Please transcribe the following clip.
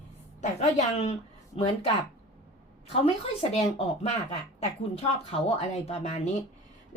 แต่ก็ยังเหมือนกับ เขาไม่ค่อยแสดงออกมากอะแต่คุณชอบเขาอะไรประมาณนี้